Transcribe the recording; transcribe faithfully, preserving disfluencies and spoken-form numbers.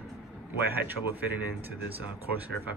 Well, I had trouble fitting into this uh, Corsair five.